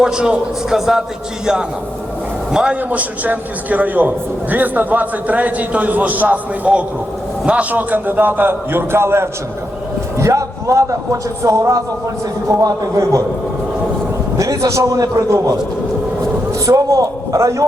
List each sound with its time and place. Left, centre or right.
0.0 s a man's voice: centre
2.5 s a man's voice: centre
2.9 s a man's voice: right
10.2 s a man's voice: right
14.3 s a man's voice: right
15.3 s a man's voice: right